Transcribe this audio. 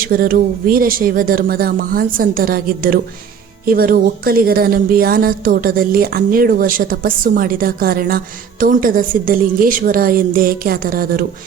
ವೀರಶೈವ ಧರ್ಮದ ಮಹಾನ್ ಸಂತರಾಗಿದ್ದರು. ಇವರು ಒಕ್ಕಲಿಗರ ನಂಬಿಯಾನ ತೋಟದಲ್ಲಿ 12 ವರ್ಷ ತಪಸ್ಸು ಮಾಡಿದ ಕಾರಣ ತೋಂಟದ ಸಿದ್ಧಲಿಂಗೇಶ್ವರ ಎಂದೇ ಖ್ಯಾತರಾದರು.